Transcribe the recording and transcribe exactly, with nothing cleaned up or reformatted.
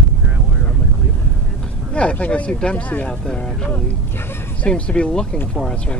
Yeah, I think I see Dempsey out there, actually. Seems to be looking for us right.